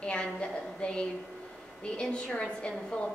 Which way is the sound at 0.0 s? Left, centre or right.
Centre.